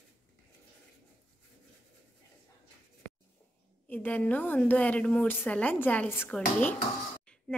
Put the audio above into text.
ಇದನ್ನು ಒಂದು 2-3 ಸಲ ಜಾಲಿಸ್ಕೊಳ್ಳಿ.